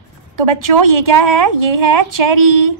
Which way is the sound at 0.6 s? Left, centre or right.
Right.